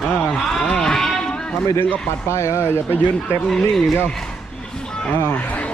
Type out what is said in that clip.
ถ้าไม่ดึงก็ปัดไปอย่าไปยืนเต็มนิ่งอย่างเดียว